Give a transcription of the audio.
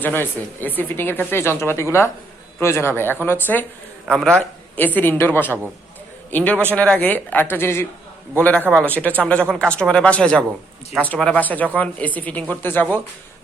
হয়েছে। AC fitting এর ক্ষেত্রে এই যন্ত্রপাতিগুলো প্রয়োজন হবে। এখন হচ্ছে আমরা এসির ইনডোর বসাবো। ইনডোর বসানোর আগে একটা জিনিস বলে রাখা ভালো, সেটা হচ্ছে আমরা যখন কাস্টমারের বাসায় যাব, কাস্টমারের বাসায় যখন এসি ফিটিং করতে যাব,